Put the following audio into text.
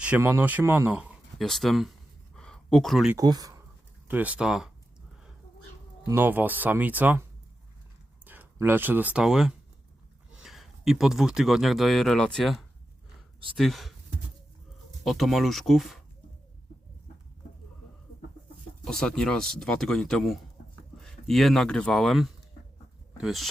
Siemano, siemano. Jestem u królików. Tu jest ta nowa samica. Mlecze dostały. I po 2 tygodniach daję relację z tych oto maluszków. Ostatni raz 2 tygodnie temu je nagrywałem. To jest